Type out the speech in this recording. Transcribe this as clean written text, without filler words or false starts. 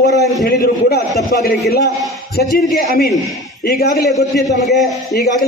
ಅಂತ ಹೇಳಿದ್ರು ಕೂಡ ತಪ್ಪಾಗಲಿಕ್ಕಿಲ್ಲ. ಸಚಿನ್ ಕೆ ಅಮೀನ್ ಈಗಾಗಲೇ ಗೊತ್ತಿದೆ ತಮಗೆ, ಈಗಾಗಲೇ.